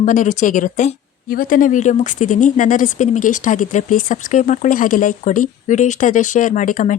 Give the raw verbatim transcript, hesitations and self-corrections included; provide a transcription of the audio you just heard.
ತುಂಬಾ ರುಚಿಯಾಗಿರುತ್ತೆ. ಇವತ್ತಿನ ವಿಡಿಯೋ ಮುಗಿಸ್ತಿದ್ದೀನಿ. ನನ್ನ ರೆಸಿಪಿ ನಿಮಗೆ ಇಷ್ಟ ಆಗಿದ್ದರೆ ಪ್ಲೀಸ್ ಸಬ್ಸ್ಕ್ರೈಬ್ ಮಾಡ್ಕೊಳ್ಳಿ, ಹಾಗೆ ಲೈಕ್ ಕೊಡಿ. ವಿಡಿಯೋ ಇಷ್ಟ ಆದರೆ ಶೇರ್ ಮಾಡಿ, ಕಮೆಂಟ್.